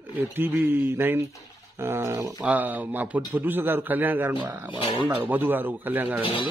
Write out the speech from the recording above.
TV9 మా producer గారు కళ్యాణ్ గారు ఉన్నారు, మధు గారు, కళ్యాణ్ గారు.